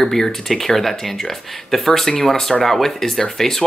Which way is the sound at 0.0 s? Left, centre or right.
Centre.